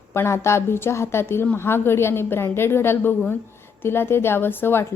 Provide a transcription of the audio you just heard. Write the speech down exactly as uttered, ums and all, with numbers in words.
पण आता अभिच्या हातातील महागडी आणि ब्रँडेड घड्याळ बघून तिला ते द्यावंसं वाटलं.